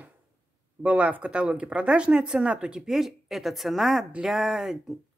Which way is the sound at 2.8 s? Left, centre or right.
Centre.